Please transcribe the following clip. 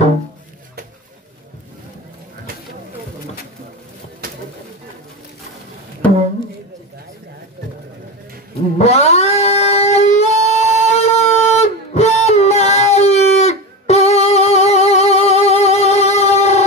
ಬಾಯೊಳು ಬೆಲ್ಲ ಇಟ್ಟು.